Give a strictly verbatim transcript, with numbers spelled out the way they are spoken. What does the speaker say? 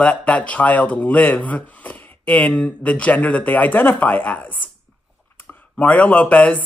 Let that child live in the gender that they identify as. Mario Lopez.